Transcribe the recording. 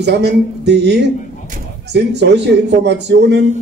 Zusammen.de sind solche Informationen.